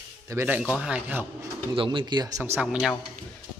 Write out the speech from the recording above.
Thì bên đây cũng có hai cái hộc cũng giống bên kia, song song với nhau.